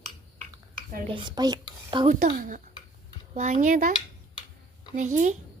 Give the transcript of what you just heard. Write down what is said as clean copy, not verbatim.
Guys, പകുത്ത മാങ്ങ വാങ്ങിയതാ. നെഹി.